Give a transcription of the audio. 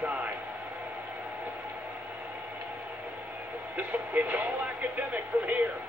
Time. It's all academic from here.